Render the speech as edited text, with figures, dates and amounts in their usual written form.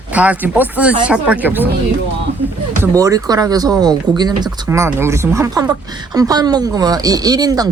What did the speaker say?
다 지금 버스 샷밖에 없어. 저 머리카락에서 고기 냄새가 장난 아니야. 우리 지금 한 판 먹으면 이 1인당.